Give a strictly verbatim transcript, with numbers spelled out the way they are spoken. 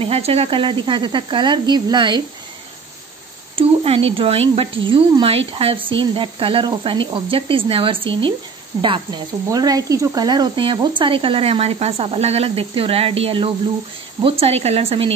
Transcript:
हर जगह कलर दिखाई देता है। Colour give life to any drawing, but you might have seen that colour of any object is never seen in darkness. वो बोल रहा है कि जो कलर होते हैं, बहुत सारे कलर हैं हमारे पास, आप अलग अलग देखते हो, red, yellow, blue, बहुत सारे कलर्स हमें।